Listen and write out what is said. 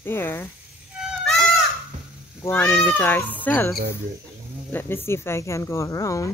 There. Go on in with herself. Let me see if I can go around.